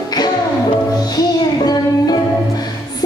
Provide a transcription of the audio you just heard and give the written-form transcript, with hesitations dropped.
Come hear the music.